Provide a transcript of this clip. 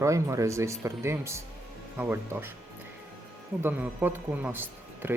Резистор, дивимось на вольтаж. У даному випадку у нас.